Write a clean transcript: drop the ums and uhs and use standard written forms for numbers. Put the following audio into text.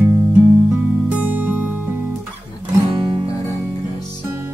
Hamparan rasa.